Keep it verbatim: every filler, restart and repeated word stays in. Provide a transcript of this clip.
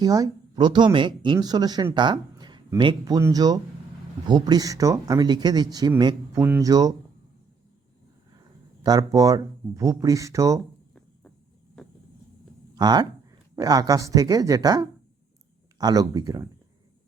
কি হয়? প্রথমে ইনসোলেশনটা মেঘপুঞ্জ, ভূপৃষ্ঠ, আমি লিখে দিচ্ছি মেঘপুঞ্জ, তারপর ভূপৃষ্ঠ আর আকাশ থেকে যেটা আলোক বিকিরণ।